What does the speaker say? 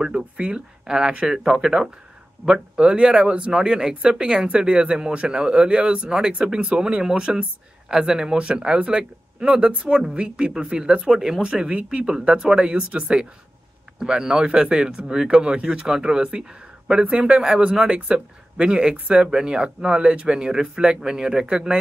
To feel and actually talk it out. But earlier I was not even accepting anxiety as emotion. Earlier I was not accepting so many emotions as an emotion. I was like, no, that's what weak people feel. That's what emotionally weak people, that's what I used to say. But now if I say it's become a huge controversy. But at the same time, I was not accept. When you accept, when you acknowledge, when you reflect, when you recognize